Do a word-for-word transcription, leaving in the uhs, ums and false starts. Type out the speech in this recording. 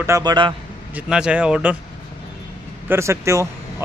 छोटा बड़ा जितना चाहे ऑर्डर कर सकते हो।